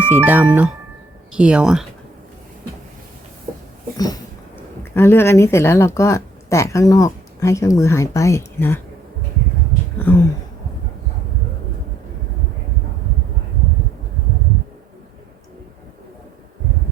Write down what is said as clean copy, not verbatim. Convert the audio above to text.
สีดำเนาะ เขียวอ่ะ เลือกอันนี้เสร็จแล้วเราก็แตะข้างนอกให้เครื่องมือหายไปนะ เอา